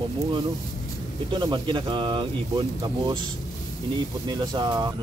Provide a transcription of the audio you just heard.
Mamunga, no? Ito naman kinakang ibon, tapos iniipot nila sa ano.